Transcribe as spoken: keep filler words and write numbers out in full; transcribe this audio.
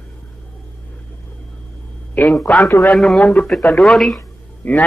Enquanto houver no mundo pecadores,